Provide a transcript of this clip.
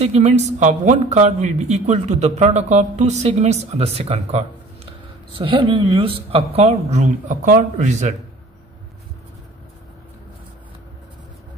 Segments of one chord will be equal to the product of two segments of the second chord. So here we will use a chord rule, a chord result.